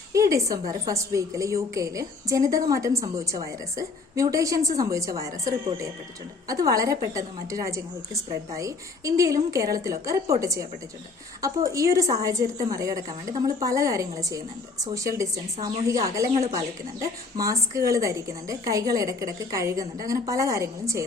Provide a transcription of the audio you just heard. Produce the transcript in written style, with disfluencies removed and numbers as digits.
ഈ December first വീക്കിൽ UKയിൽ ജനിതക മാറ്റം സംഭവിച്ച വൈറസ്, മ്യൂട്ടേഷൻസ് സംഭവിച്ച വൈറസ് റിപ്പോർട്ട് ചെയ്യപ്പെട്ടിട്ടുണ്ട്. അത് വളരെ പെട്ടെന്ന് മറ്റു രാജ്യങ്ങൾക്ക് സ്പ്രെഡായി ഇന്ത്യയിലും കേരളത്തിലൊക്കെ റിപ്പോർട്ട് ചെയ്യപ്പെട്ടിട്ടുണ്ട്. അപ്പോൾ ഈ ഒരു സാഹചര്യത്തെ മറികടക്കാൻ വേണ്ടി നമ്മൾ പല കാര്യങ്ങൾ ചെയ്യുന്നുണ്ട്. സോഷ്യൽ ഡിസ്റ്റൻസ്, സാമൂഹിക അകലങ്ങൾ പാലിക്കുന്നുണ്ട്, മാസ്കുകൾ ധരിക്കുന്നുണ്ട്, കൈകൾ ഇടയ്ക്കിടയ്ക്ക് കഴുകുന്നുണ്ട്, അങ്ങനെ പല കാര്യങ്ങളും ചെയ്യുന്നുണ്ട്.